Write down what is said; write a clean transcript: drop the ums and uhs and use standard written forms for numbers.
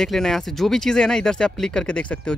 देख लेना यहाँ से जो भी चीज़ें है ना, इधर से आप क्लिक करके देख सकते हो।